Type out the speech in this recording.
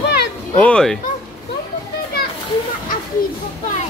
Oi. Vamos pegar uma aqui, papai.